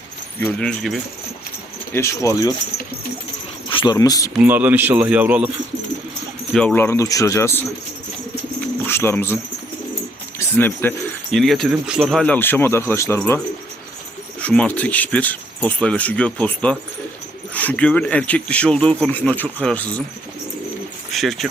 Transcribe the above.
Gördüğünüz gibi eş kovalıyor kuşlarımız. Bunlardan inşallah yavru alıp yavrularını da uçuracağız. Bu kuşlarımızın. Sizinle birlikte yeni getirdiğim kuşlar hala alışamadı arkadaşlar bura. Şu martı bir postayla şu göv posta. Şu gövün erkek dişi olduğu konusunda çok kararsızım. Dişi erkek.